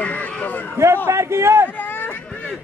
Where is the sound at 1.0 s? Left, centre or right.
Right.